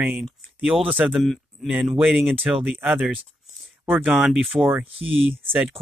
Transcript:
The oldest of the men waiting until the others were gone before he said.